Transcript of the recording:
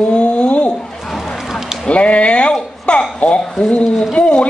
แล้วตะขอคูมู่